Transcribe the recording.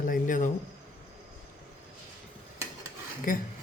ಎಲ್ಲ ಇಲ್ಲೇ ಅದಾವು. ಓಕೆ.